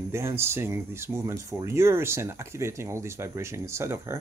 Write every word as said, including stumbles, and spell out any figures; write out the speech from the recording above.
Dancing these movements for years and activating all this vibration inside of her.